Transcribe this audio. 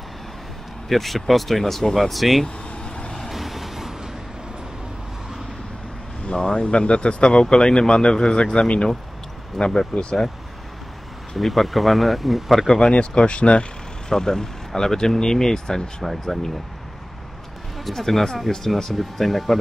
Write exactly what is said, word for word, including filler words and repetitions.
Pierwszy postój na Słowacji. No i będę testował kolejny manewr z egzaminu na B plus E, czyli parkowane, parkowanie skośne przodem, ale będzie mniej miejsca niż na egzaminie. Justyna, Justyna sobie tutaj nakłada.